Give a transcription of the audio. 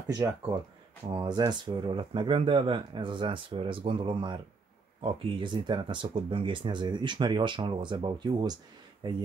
Hátizsákkal, az Answear-ről lett megrendelve. Ez az Answear, ezt gondolom már aki így az interneten szokott böngészni, azért ismeri, hasonló az About You-hoz, egy